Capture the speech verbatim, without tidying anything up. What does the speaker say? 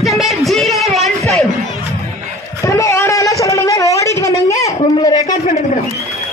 Number zero one five. திரும்ப ஓடலாம் சொல்லலைங்க, ஓடிட்டு வந்தீங்க, உங்களை ரெக்கார்ட் பண்றதுக்கு தான்.